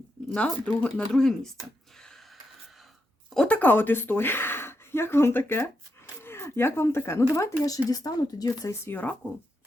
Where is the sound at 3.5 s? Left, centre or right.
Left.